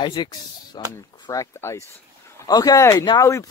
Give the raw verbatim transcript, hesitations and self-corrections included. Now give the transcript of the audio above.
Isaac's on cracked ice. Okay, now we.